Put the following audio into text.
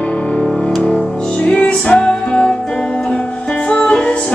She's heard the foolish.